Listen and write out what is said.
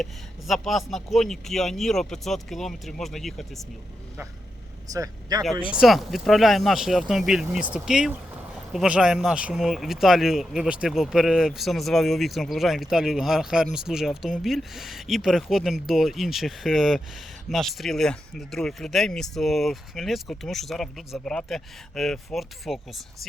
Запас на коні Kia Niro 500 км можна їхати сміло. Да. Все, дякую. Дякую. Все, відправляємо наш автомобіль в місто Київ. Побажаємо нашому Віталію, вибачте, бо все називав його Віктором, побажаємо Віталію гарно служить автомобіль. І переходимо до інших наших стріли других людей, місто Хмельницького, тому що зараз будуть забирати Ford Focus.